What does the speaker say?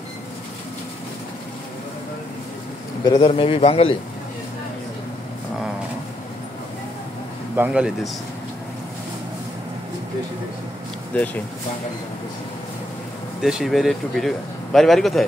Brother maybe Bangali? Bangali this. দেশি। দেশি বাইরে একটু ভিডিও। বাড়ি কোথায়?